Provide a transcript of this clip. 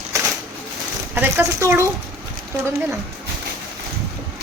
आता कसं तोडू? तोडून दे ना.